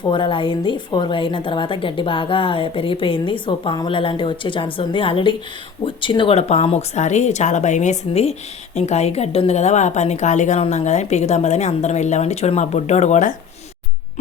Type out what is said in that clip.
4 అలా అయింది. 4 అయిన తర్వాత గడ్డి బాగా పెరిగిపోయింది. సో పాములు అలాంటివి వచ్చే ఛాన్స్ ఉంది. ఆల్రెడీ వచ్చింది కూడా పాము ఒకసారి, చాలా భయం వేసింది. ఇంకా ఈ గడ్డి ఉంది కదా, ఆ పని ఖాళీగానే ఉన్నాం కదా పీకుదాం పదని అందరం వెళ్ళామండి. చూడు మా బుడ్డోడు కూడా.